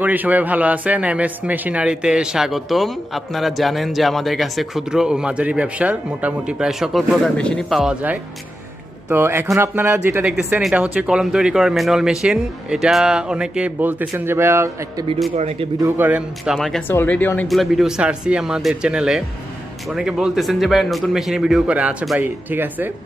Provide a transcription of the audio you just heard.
করি সবাই ভালো আছেন। এমএস মেশিনারিতে স্বাগতম। আপনারা জানেন যে আমাদের কাছে ক্ষুদ্র ও মাঝারি ব্যবসার মোটামুটি প্রায় সকল প্রকার মেশিনই পাওয়া যায়। তো এখন আপনারা যেটা দেখতেছেন এটা হচ্ছে কলম তৈরি করার ম্যানুয়াল মেশিন। এটা অনেকে বলতেছেন যে ভাইয়া একটা ভিডিও করেন, একটা ভিডিও করেন। তো আমার কাছে অলরেডি অনেকগুলো ভিডিও ছাড়ছি আমাদের চ্যানেলে। অনেকে বলতেছেন যে ভাই নতুন মেশিনে ভিডিও করেন। আচ্ছা ভাই ঠিক আছে।